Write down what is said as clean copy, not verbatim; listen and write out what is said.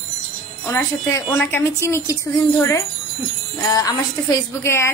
ওনাকে আমি চিনি কিছুদিন ধরে, আমার সাথে ফেসবুকে।